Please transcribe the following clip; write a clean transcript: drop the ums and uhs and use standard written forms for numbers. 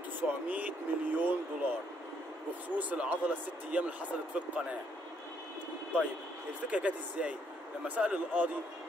900 مليون دولار بخصوص العطلة ال6 أيام اللي حصلت في القناة. طيب الفكرة جت إزاي؟ لما سأل القاضي.